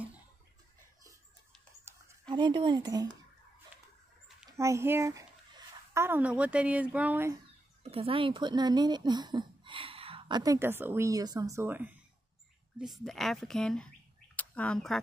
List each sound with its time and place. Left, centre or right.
1.9 s speech: centre
4.5 s speech: centre
7.8 s speech: right; by 15.0 s centre